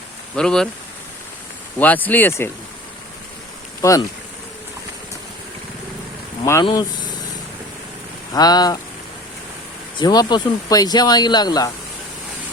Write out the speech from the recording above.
बरोबर वाचली असेल. पण माणूस हा जेव्हापासून पैशामागे लागला.